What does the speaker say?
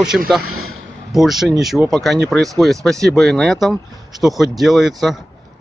Общем-то, больше ничего пока не происходит. Спасибо и на этом, что хоть делается.